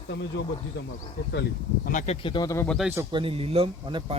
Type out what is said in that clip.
તમે જો બધી તમાકુ ટોટલી અને આખા ખેતરમાં તમે બતાવી શકો એની લીલમ અને પાણી.